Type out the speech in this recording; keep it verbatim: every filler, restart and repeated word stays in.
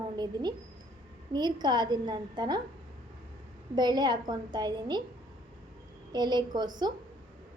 ತೊಗೊಂಡಿದ್ದೀನಿ. ನೀರು ಕಾದಿದ ನಂತರ ಬೇಳೆ ಹಾಕ್ಕೊತಾ ಇದ್ದೀನಿ, ಎಲೆಕೋಸು.